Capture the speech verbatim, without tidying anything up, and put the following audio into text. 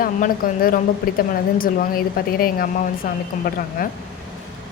அம்மனுக்கு வந்து ரொம்ப பிடித்தமானதுன்னு சொல்லுவாங்க. இது பார்த்திங்கன்னா எங்கள் அம்மா வந்து சாமி கும்பிட்றாங்க.